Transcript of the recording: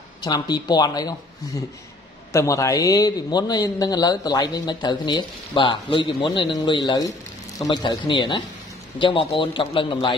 ឆ្នាំ2000អីនោះទៅមកថាអេពីមុននឹងឥឡូវតម្លៃមិនត្រូវគ្នាបាទលុយពីមុននិងលុយឥឡូវក៏មិនត្រូវគ្នាណាអញ្ចឹងបងប្អូនចង់ដឹងតម្លៃ។